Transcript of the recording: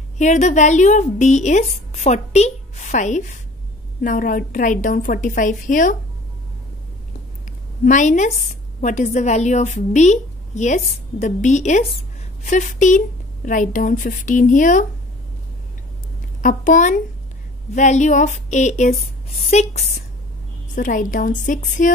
Here the value of D is 45. Now write down 45 here. Minus, what is the value of B? Yes, the B is 15. Write down 15 here. Upon value of A is 6. So write down 6 here.